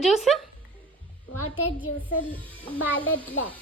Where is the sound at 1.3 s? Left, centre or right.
Left.